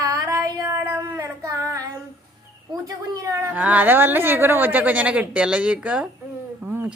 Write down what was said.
താറാവിനെ വേണം, എനക്ക് പൂച്ചക്കുഞ്ഞിനെ വേണം. ആ, അതേപോലെ ചീക്കുന് പൂച്ചക്കുഞ്ഞിനെ കിട്ടിയല്ലേ ചീക്കു?